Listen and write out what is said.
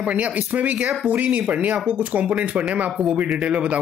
पढ़नी है। अब इसमें भी क्या है, पूरी नहीं पढ़नी है आपको, कुछ कंपोनेंट्स पढ़ने हैं, मैं आपको वो भी डिटेल में बताऊंगा।